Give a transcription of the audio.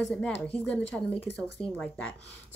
Doesn't matter. He's going to try to make himself seem like that.